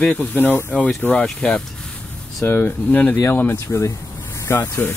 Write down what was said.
Vehicle's been always garage kept, so none of the elements really got to it.